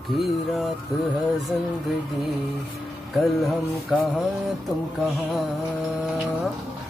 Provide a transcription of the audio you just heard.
की रात है जिंदगी, कल हम कहाँ तुम कहाँ।